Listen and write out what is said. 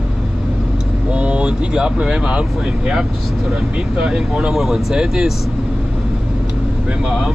Und ich glaube, wir werden einfach im Herbst oder im Winter irgendwann einmal, wenn Zeit ist, wenn wir